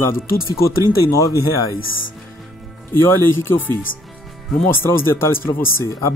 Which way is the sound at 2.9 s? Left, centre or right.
Left.